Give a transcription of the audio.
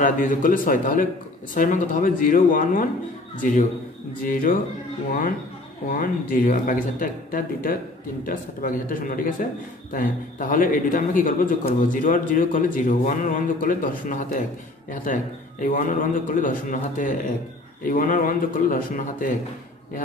আর 2 যোগ করলে 6, তাহলে 6 মান কত হবে? 0 1 1 0 0 1 1 0, আর বাকি চারটা একটা দুইটা তিনটা চারটা, বাকি চারটা শূন্য, ঠিক আছে? তাই তাহলে এই দুইটা আমরা কী করবো? যোগ করবো। 0 আর 0 করলে 0, 1 আর 1 যোগ করলে 10 শূন্য হাতে 1, এ হাতে 1, এই 1 আর 1 যোগ করলে 10 শূন্য হাতে 1, এই 1 আর 1 যোগ করলে 10 শূন্য হাতে 1।